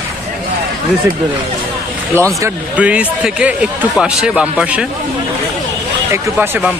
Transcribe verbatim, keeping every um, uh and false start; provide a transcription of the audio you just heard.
লঞ্চঘাট bridge থেকে একটু পাশে বাম পাশে, একটু পাশে বাম।